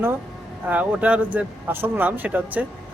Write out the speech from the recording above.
ওটার যে আসল নাম সেটা হচ্ছে